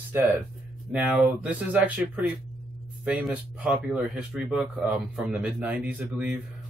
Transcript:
Instead. Now, this is actually a pretty famous, popular history book from the mid-90s, I believe.